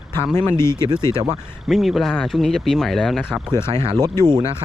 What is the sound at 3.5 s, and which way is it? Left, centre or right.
Speech, left.